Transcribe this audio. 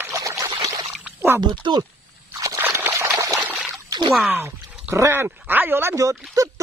Wah, betul. Wow, keren. Ayo lanjut.